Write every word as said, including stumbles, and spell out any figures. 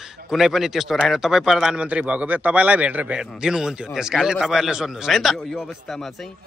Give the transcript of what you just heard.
कुनै पनि त्यस्तो रहेन। तपाईँ प्रधानमन्त्री भएको भए तपाईँलाई भेटेर भेट दिनुहुन्थ्यो। त्यस कारणले तपाईँहरूले सोध्नुहोस् है त। यो अवस्थामा चाहिँ।